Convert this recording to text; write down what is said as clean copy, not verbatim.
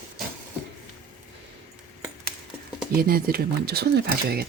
얘네들을 먼저 손을 봐줘야겠다.